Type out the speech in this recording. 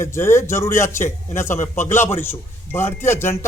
જે જરૂરિયાત છે એના સામે પગલાં ભરીશું. ભારતીય જનતા.